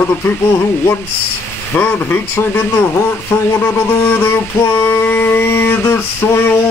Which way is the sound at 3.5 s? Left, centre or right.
Left.